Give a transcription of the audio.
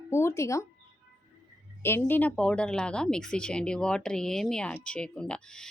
పూర్తిగా ఎండిన పౌడర్ లాగా మిక్సీ చేయండి, వాటర్ ఏమీ యాడ్ చేయకుండా.